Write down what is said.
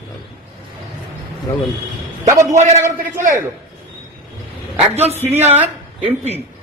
তারপর 2011 থেকে চলে এলো। একজন সিনিয়র এমপি।